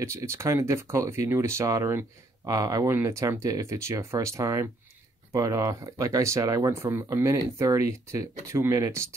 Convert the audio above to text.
It's kind of difficult if you're new to soldering. I wouldn't attempt it if it's your first time. But like I said, I went from a minute and 30 to 2 minutes.